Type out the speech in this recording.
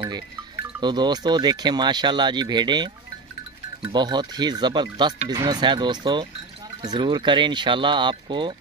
होंगे। तो दोस्तों देखें माशाल्लाह जी भेड़ें, बहुत ही ज़बरदस्त बिज़नेस है दोस्तों, ज़रूर करें इंशाल्लाह आपको।